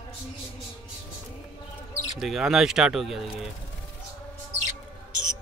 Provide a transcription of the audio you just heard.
देखिए आना स्टार्ट हो गया। देखिए।